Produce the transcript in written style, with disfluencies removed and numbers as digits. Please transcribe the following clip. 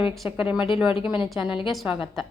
ವೀಕ್ಷಕರೇ, ಮಡಿಲು ಅಡುಗೆ ಮನೆ ಚಾನಲ್ಗೆ ಸ್ವಾಗತ.